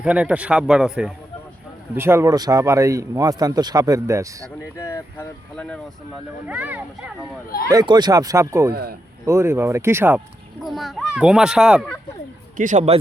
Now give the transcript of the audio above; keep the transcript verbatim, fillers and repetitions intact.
এখানে একটা সাপ বার আছে, বিশাল বড় সাপ। আর এই মহাস্থান তো সাপের দেশ। এখন এটা ফেলানোর ব্যবস্থা, নাহলে অন্য কোনো মানুষ খামার। এই কই সাপ? সাপ কই? ওরে বাবারে, কি সাপ? গোমা। গোমা সাপ। কি সাপ ভাই?